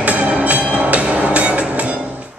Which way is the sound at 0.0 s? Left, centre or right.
Right.